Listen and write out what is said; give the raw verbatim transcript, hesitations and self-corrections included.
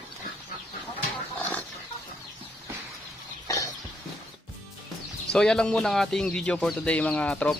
So yan lang muna ang ating video for today mga tropa.